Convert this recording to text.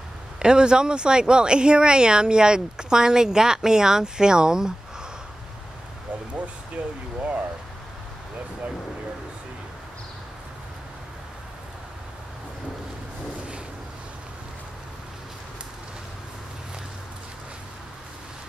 It was almost like, well, here I am, you finally got me on film. Well, the more still you are, the less likely they are to see you.